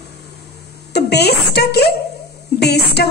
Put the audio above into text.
তো বেসটা কি? বেসটা।